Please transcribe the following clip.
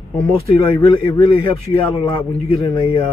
On most of it really helps you out a lot when you get in a